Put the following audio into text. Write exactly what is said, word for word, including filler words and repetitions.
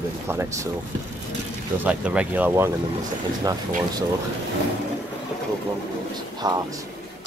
Planet, so there's like the regular one and then there's the international one, so the Club Long Road's part.